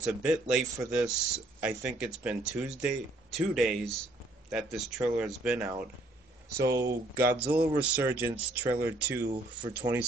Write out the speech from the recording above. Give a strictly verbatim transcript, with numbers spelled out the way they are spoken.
It's a bit late for this. I think it's been Tuesday, two days that this trailer has been out. So, Godzilla Resurgence Trailer two for twenty.